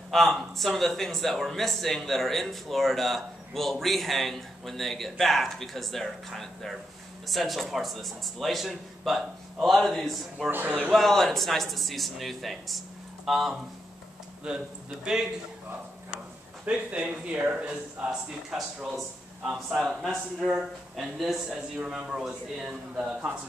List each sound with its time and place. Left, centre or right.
0.1 s speech: centre
10.5 s speech: right
10.9 s a man's voice: centre
16.6 s a man's voice: centre
19.7 s a man's voice: centre